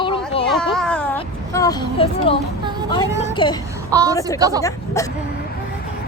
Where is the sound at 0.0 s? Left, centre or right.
Centre.